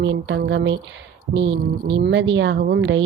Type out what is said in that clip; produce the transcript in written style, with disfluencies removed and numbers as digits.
என் தங்கமே. நீ நிம்மதியாகவும்.